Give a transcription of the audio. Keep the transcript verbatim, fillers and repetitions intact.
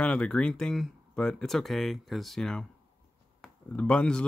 Kind of the green thing, but it's okay because, you know, the buttons